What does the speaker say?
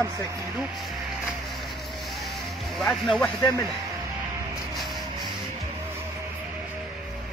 5 كيلو، وعندنا وحده ملح.